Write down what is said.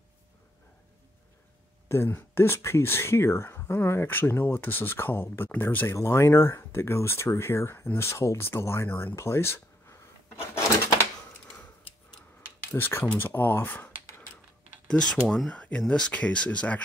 Then this piece here, I don't actually know what this is called, but there's a liner that goes through here, and this holds the liner in place. This comes off. This one, in this case, is actually